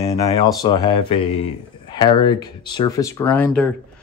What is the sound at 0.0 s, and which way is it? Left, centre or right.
Speech, centre.